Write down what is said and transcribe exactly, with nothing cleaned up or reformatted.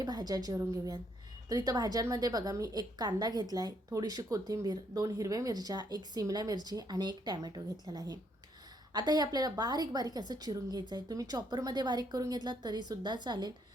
भाज्या चिरून घेऊयात. तर इथं भाज्यांमध्ये बघा, मी एक कांदा घेतला आहे, थोडीशी कोथिंबीर, दोन हिरव्या मिरच्या, एक सिमला मिरची आणि एक टॅमॅटो घेतलेला आहे. आता हे आपल्याला बारीक बारीक असं चिरून घ्यायचं आहे. तुम्ही चॉपरमध्ये बारीक करून घेतला तरीसुद्धा चालेल.